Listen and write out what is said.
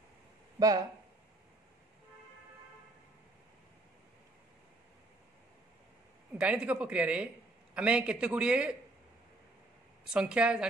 ବା ଗାଣିତିକ ପ୍ରକ୍ରିୟାରେ ଆମେ କେତେ ଗୁଡ଼ିଏ ସଂଖ୍ୟା।